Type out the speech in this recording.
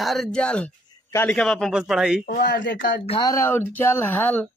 घर जल। का लिखा बा पंपस पढ़ाई? वाह देखा, घर और जल हल।